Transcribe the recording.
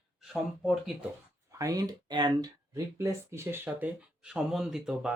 সম্পর্কিত? Find and replace কিসের সাথে সম্বন্ধিত বা